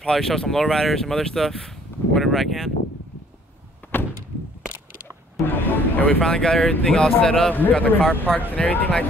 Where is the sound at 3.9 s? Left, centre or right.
Left.